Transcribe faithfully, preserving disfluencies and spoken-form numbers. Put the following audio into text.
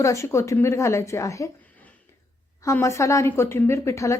अशी कोथिंबीर घालायची आहे. हा मसाला आणि कोथिंबीर पिठाला.